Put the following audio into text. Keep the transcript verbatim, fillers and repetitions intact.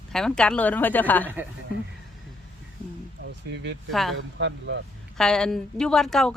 ให้มันกัดเลยนะเจ้าค่ะ เอาชีวิตเป็น ค่ะ เดิมพันรอด ค่ะอันอยู่วัดเก่า